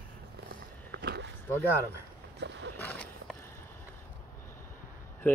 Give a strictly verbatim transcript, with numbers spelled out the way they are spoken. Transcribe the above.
Still got him.